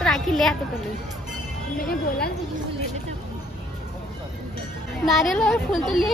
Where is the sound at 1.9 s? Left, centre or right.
Left.